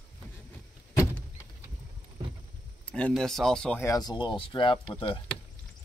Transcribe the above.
And this also has a little strap with a